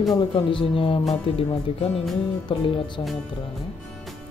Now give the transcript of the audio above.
Kalau kondisinya mati dimatikan ini terlihat sangat terang.